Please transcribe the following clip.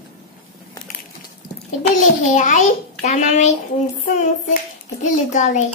Hidili he ai, dynamite sung si, hidili dole.